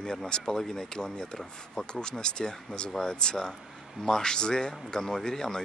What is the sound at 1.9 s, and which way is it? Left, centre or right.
Speech, left.